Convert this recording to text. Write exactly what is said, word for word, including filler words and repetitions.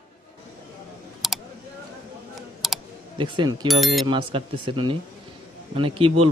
দেখছেন কিভাবে মাছ কাটতেছেন উনি, মানে কি বলবো।